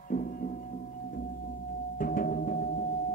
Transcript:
(no speech)